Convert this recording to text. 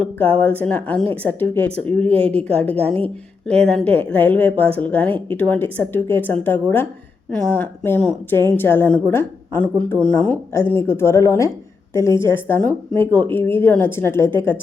కావాల్సిన అన్ని certificates, UDID card కానీ లేదంటే రైల్వే పాసులు కానీ ఇటువంటి సర్టిఫికేట్స్ అంతా కూడా మేము చేయించాలని కూడా అనుకుంటూ ఉన్నాము. అది మీకు త్వరలోనే తెలియజేస్తాను. మీకు ఈ వీడియో నచ్చినట్లయితే.